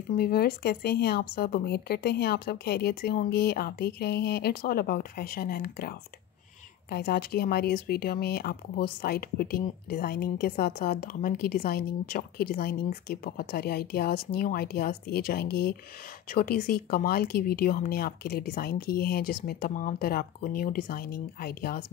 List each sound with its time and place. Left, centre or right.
0.2 s a woman's voice: left